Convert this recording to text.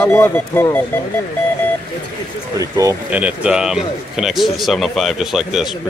I love a pearl, man. Pretty cool. And it connects to the 705 just like this.